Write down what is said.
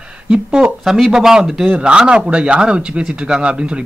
இப்போ சமீபமா வந்துட்டு ராணா கூட யாரை வச்சு பேசிட்டு இருக்காங்க அப்படின்னு சொல்லி.